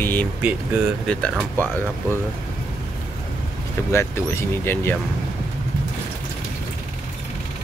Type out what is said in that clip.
Impit ke, dia tak nampak ke apa ke. Kita beratur kat sini diam-diam.